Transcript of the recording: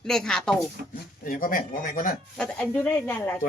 เลขห้าโต อย่างก็แม่ว่าแม่ก็น่ะ ก็อันอยู่ในนั่นแหละ